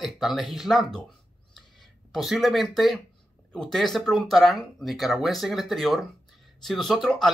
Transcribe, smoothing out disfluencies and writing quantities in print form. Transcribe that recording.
Están legislando. Posiblemente ustedes se preguntarán, nicaragüenses en el exterior, si nosotros